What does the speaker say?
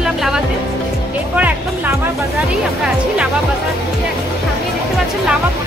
লাভাতে। এরপর একদম লাভা বাজারেই আমরা আছি। লাভা বাজার থেকে একদম সামনে দেখতে পাচ্ছেন লাভা।